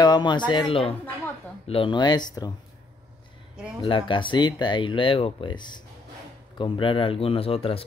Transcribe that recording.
Vamos a hacer lo nuestro, la casita, y luego pues comprar algunas otras.